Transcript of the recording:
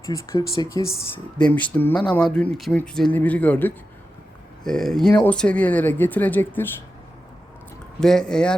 2348 demiştim ben ama dün 2351'i gördük. Yine o seviyelere getirecektir. Ve eğer